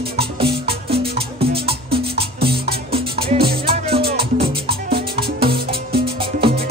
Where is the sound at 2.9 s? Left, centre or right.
Right.